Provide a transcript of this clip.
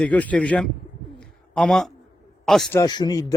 Göstereceğim. Ama asla şunu iddia